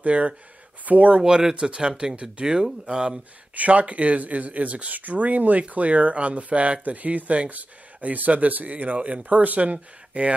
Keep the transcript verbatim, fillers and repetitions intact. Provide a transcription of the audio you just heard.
There for what it's attempting to do. Um, Chuck is, is, is extremely clear on the fact that he thinks, he said this, you know, in person and